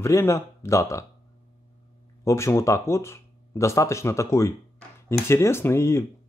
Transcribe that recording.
Время, дата. В общем, вот так вот. Достаточно такой интересный и